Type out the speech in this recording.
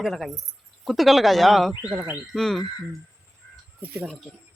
கடலைக்காய். குத்துக்கடலைக்காயா? குத்துக்கடலைக்காய். ம். குத்துக்கடலை.